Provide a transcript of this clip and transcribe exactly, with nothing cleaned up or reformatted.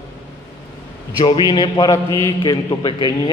Yo vine para ti que en tu pequeñez.